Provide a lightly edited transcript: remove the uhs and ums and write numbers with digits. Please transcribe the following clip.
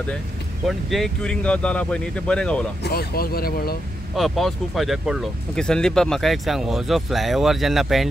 तें, पण जें क्युरींग जालां पळय न्ही तें बरें गावलां. पावस बरें पडलो. हय, पावस खूब फायद्याक पडलो. ओके संदीप बाब, म्हाका एक सांग, हो जो फ्लायओवर जेन्ना.